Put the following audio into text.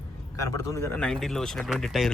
కనపడుతుంది కదా, 19లో వచ్చినటువంటి టైర్.